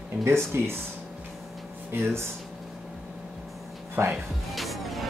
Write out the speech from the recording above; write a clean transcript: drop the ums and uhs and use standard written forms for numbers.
In this case is 5.